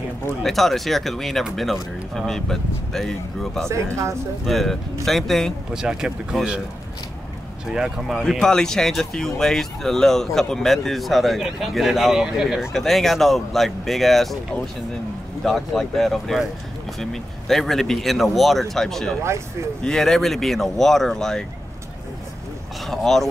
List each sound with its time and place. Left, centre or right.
0.4 s speech: centre
3.6 s speech: right
4.5 s speech: centre
5.7 s speech: centre
7.7 s speech: centre
8.2 s speech: centre
12.7 s speech: centre
15.4 s speech: centre
22.8 s speech: centre